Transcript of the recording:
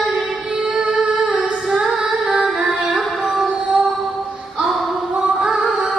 الإنسان ليطغى أن رآه.